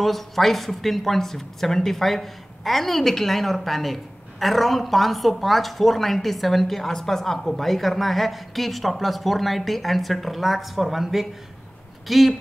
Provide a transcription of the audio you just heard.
515.75। Any decline और panic around 505 497 के आसपास आपको बाई करना है। Keep stop loss 490 and sit relax for 1 week. Keep